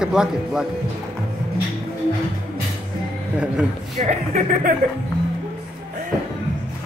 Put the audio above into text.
Block it, block it.